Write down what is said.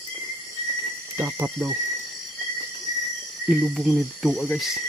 Dapat daw ilubong ni dito guys.